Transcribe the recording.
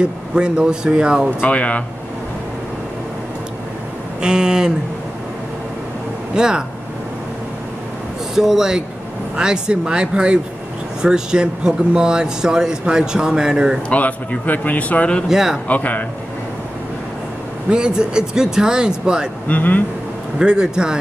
Bring those three out. Oh yeah. And yeah. So like, I say my probably first gen Pokemon started is probably Charmander. Oh, that's what you picked when you started? Yeah. Okay. I mean, it's good times, but very good times.